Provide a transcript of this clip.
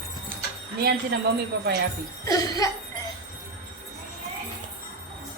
નિયાંશીના mummy પપ્પાએ આપી.